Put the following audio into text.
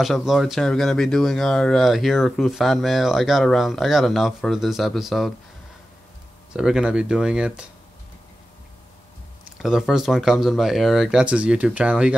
Of Lords here. We're gonna be doing our Hero Recruit Fanmail. I got enough for this episode, so we're gonna be doing it. So the first one comes in by Eric. That's his YouTube channel. He